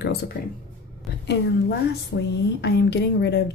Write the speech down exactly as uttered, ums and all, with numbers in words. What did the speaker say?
Girl Supreme. And lastly, I am getting rid of